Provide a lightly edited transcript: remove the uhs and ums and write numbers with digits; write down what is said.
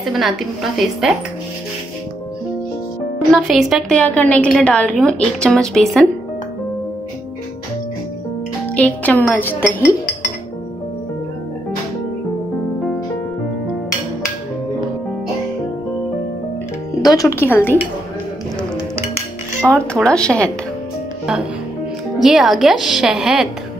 ऐसे बनाती हूँ अपना फेस पैक। अपना फेस पैक तैयार करने के लिए डाल रही हूँ 1 चम्मच बेसन, 1 चम्मच दही, 2 चुटकी हल्दी और थोड़ा शहद। ये आ गया शहद।